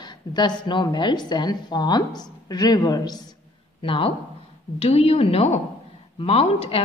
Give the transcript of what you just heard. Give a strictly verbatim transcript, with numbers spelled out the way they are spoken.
The snow melts and forms rivers. Now, do you know Mount